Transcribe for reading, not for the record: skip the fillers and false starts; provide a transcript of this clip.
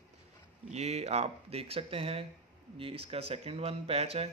ये आप देख सकते हैं, ये इसका second one patch है।